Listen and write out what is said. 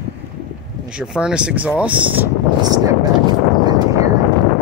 There's your furnace exhaust. Let's step back a minute here.